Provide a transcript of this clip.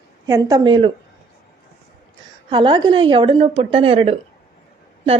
ఎంత మేలు! అలాగనే ఎవడనూ పుట్టనేరడు.